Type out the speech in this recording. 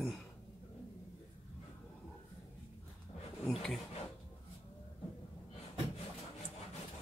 Okay.